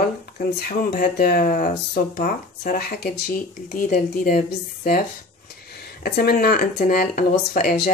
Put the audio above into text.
كنصحهم بهاد الصوبه، صراحة كتجي لذيذة لذيذة بزاف. أتمنى ان تنال الوصفة إعجاب.